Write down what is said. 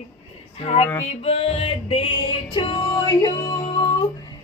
Happy birthday to you.